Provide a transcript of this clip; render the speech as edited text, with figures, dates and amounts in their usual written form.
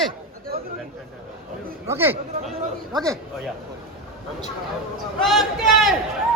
Rocky. Rocky.